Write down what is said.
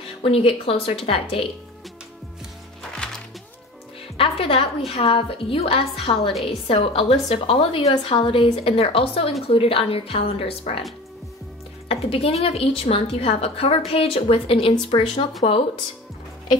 when you get closer to that date. After that, we have US holidays, so a list of all of the US holidays, and they're also included on your calendar spread. At the beginning of each month, you have a cover page with an inspirational quote, a